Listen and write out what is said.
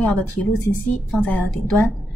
要的题录信息放在了顶端。